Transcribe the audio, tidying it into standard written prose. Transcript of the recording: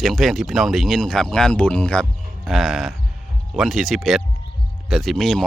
สียงเพลงที่พี่น้องได้ยินครับ งานบุญครับ วันที่ 11ก็สิมีหมอ